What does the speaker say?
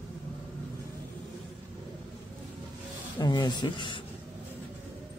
6.